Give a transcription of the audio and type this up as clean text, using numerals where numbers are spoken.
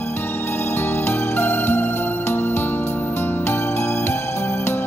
(no speech)